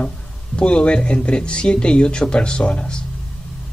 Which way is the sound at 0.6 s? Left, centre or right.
Left.